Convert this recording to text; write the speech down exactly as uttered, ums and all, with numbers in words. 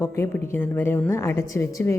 ഒക്കെ പിടിക്കുന്നത് വരെ ഒന്ന് അടച്ച് വെച്ച്.